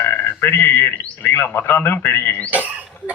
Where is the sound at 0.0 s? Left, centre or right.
Left.